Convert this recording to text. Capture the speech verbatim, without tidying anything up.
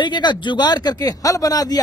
तरीके का जुगाड़ करके हल बना दिया।